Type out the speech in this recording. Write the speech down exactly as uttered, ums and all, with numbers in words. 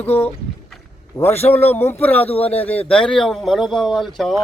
వర్షంలో ముంపు రాదు అనేది ధైర్యం, మనోభావాలు చాలా.